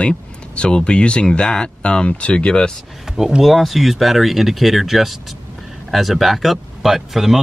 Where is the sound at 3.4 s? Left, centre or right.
Centre.